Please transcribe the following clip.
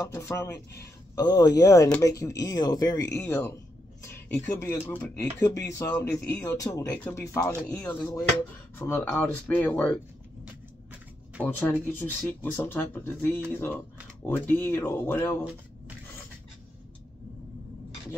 Something from it. Oh yeah, and to make you ill, very ill. It could be a group. It could be some that's ill too. They could be falling ill as well from all the spell work, or trying to get you sick with some type of disease or dead or whatever.